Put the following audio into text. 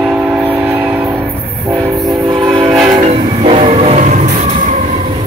(no speech)